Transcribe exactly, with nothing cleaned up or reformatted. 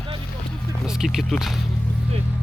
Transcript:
Наскільки тут.